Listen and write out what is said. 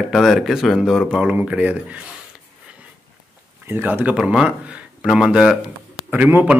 கரெக்டாக தான் இருக்குது. ஸோ எந்த ஒரு ப்ராப்ளமும் கிடையாது இதுக்கு. அதுக்கப்புறமா இப்போ நம்ம அந்த ரிமூவ் பண்ண.